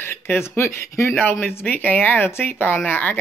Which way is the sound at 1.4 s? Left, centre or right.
Left.